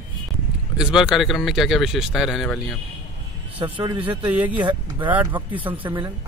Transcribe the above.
इस बार कार्यक्रम में क्या क्या विशेषताएं रहने वाली हैं? सबसे बड़ी विशेषता ये है कि विराट भक्ति संत सम्मेलन।